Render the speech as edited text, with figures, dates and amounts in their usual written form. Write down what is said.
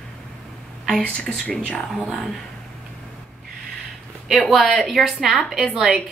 I just took a screenshot, hold on. It was, your snap is like